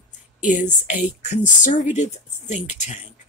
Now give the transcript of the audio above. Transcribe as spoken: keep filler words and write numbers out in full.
is a conservative think tank.